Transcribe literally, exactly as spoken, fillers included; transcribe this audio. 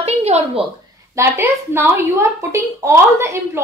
Your work. That is, now you are putting all the employees.